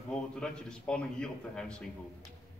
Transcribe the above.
Voren totdat je de spanning hier op de hamstring voelt.